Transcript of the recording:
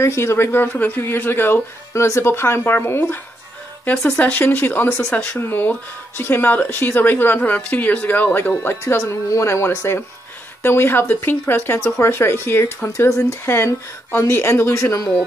He's a regular one from a few years ago on the Zipplepine bar mold. We have Secession. She's on the Secession mold. She came out, she's a regular one from a few years ago, like 2001, I want to say. Then we have the pink breast cancer horse right here from 2010 on the Andalusian mold.